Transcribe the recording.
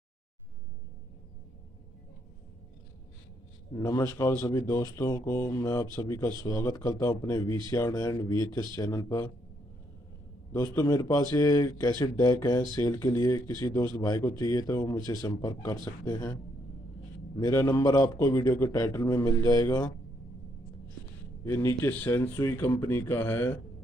नमस्कार सभी दोस्तों को, मैं आप सभी का स्वागत करता हूं अपने VCR and VHS channel पर। दोस्तों मेरे पास ये कैसेट डेक है सेल के लिए, किसी दोस्त भाई को चाहिए तो वो मुझसे संपर्क कर सकते हैं। मेरा नंबर आपको वीडियो के टाइटल में मिल जाएगा। ये नीचे सेंसुई कंपनी का है।